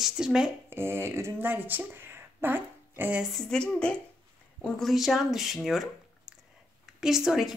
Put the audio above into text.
Geliştirme ürünler için ben sizlerin de uygulayacağını düşünüyorum. Bir sonraki